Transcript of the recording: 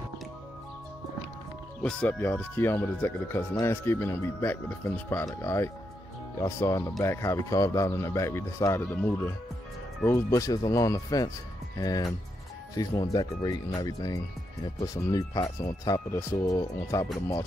What's up, y'all? This Keon with Executive Cuts Landscaping, and we back with the finished product, all right? Y'all saw in the back how we carved out in the back. We decided to move the rose bushes along the fence, and she's going to decorate and everything and put some new pots on top of the soil, on top of the mulch.